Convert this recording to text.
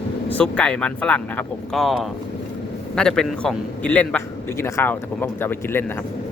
ซุปไก่มันฝรั่งนะครับผมก็ น่าจะเป็นของกินเล่นปะหรือกินกับข้าวแต่ผมว่าผมจะเอาไปกินเล่นนะครับ